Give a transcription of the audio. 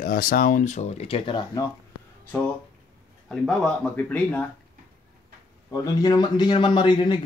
sounds, so etc. No? So, halimbawa, magpi-play na. Although hindi niyo naman maririnig.